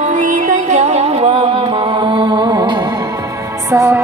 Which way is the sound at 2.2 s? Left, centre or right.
Right.